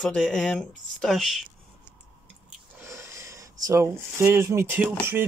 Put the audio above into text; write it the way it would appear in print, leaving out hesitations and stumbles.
For the stash. So there's me 2 3.